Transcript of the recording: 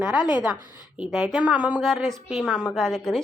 లేదా? ఇదైతే మా అమ్మమ్మ గారి రెసిపీ, మా అమ్మగారి దగ్గర నుంచి.